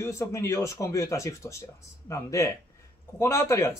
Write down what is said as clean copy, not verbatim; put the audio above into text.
急速に量子コンピューターシフトしてます。なんで、ここのあたりはです。